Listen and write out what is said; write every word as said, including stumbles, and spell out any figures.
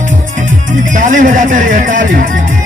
ताली बजाते रहिए, ताली।